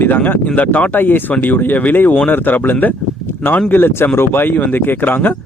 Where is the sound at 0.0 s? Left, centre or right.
Left.